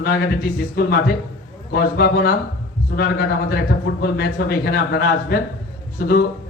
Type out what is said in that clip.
চুনারুঘাটের TC school মাঠে কসবা বনাম চুনারুঘাট আমাদের একটা ফুটবল ম্যাচ হবে, এখানে আপনারা আসবেন। শুধু।